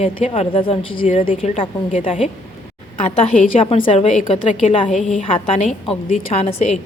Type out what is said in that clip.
येथे अर्धा चमची जिरं देखील टाकून घेत आहे. आता हे जे आपण सर्व एकत्र केलं आहे हे हाताने अगदी छान असे.